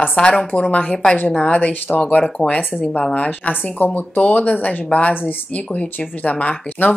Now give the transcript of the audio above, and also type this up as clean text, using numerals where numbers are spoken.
Passaram por uma repaginada e estão agora com essas embalagens, assim como todas as bases e corretivos da marca. Não